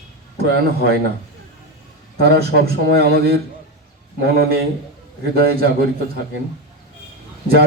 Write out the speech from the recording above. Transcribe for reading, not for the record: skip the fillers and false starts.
প্রয়াণ হয় না। তারা সব সময় আমাদের মননে হৃদয়ে জাগরিত থাকেন। যার